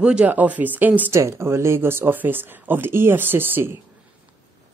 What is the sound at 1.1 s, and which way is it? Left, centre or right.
Speech, right.